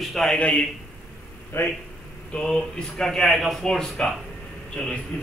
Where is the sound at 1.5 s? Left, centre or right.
Left.